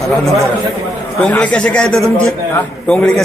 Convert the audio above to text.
टोंगळे कसे काय तर तुमचे? टोंगळे कसे?